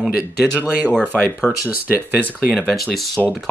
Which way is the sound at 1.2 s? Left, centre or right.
Left.